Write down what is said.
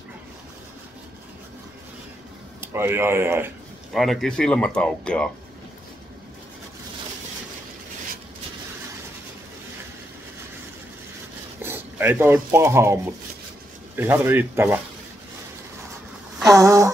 Ai ai ai. Ainakin silmät aukeaa. Ei toi paha on, mutta ihan riittävä.